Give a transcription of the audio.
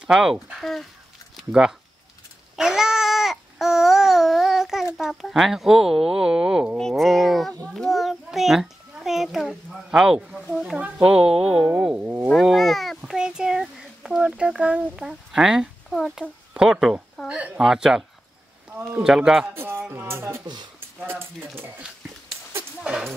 आओ। हाँ। गा। हेलो, ओ, कर पापा। हैं? ओ, ओ, ओ। हैं? आओ। फोटो। ओ, ओ, ओ। पापा, पीछे फोटो कहाँ पापा? हैं? फोटो। फोटो? हाँ। हाँ, चल। चल गा।